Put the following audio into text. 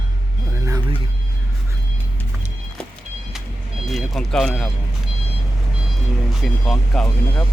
น้ำให้กิน อันนี้ของเก่านะครับผม นี่ยังเป็นของเก่าอยู่นะครับ